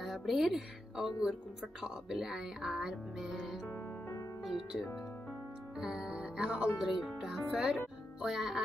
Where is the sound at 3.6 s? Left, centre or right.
Left.